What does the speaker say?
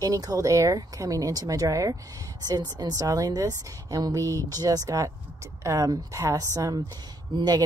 Any cold air coming into my dryer since installing this, and we just got past some negative.